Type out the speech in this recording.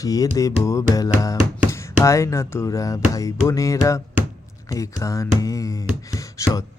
দেব বেলা। আয় না তোরা ভাই বোনেরা এখানে। সত্য।